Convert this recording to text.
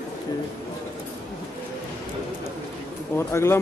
और अगला।